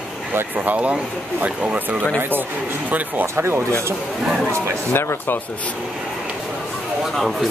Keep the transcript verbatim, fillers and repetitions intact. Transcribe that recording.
Like for how long? Like over thirty nights? twenty-four. twenty-four. 자리가 어디시죠? Never closes.